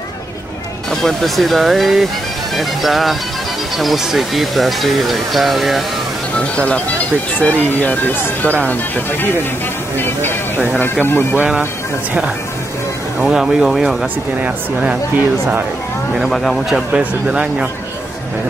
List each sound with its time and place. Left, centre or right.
1.0 s speech: centre
6.3 s speech: centre
13.2 s speech: centre
14.4 s speech: centre
16.2 s speech: centre
16.9 s speech: centre